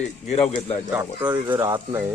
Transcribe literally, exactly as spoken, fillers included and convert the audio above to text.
घेराव घेतला याच्याबाबत? डॉक्टर इथं राहत नाही.